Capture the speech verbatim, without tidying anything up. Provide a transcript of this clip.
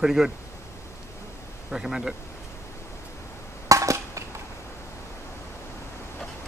Pretty good. Recommend it.